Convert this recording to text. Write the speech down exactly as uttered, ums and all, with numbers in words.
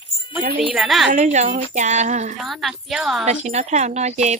Mất gì là nè. Nó lấy rồi cha. Nó nạt xíu à. Ta chỉ nó theo nó về.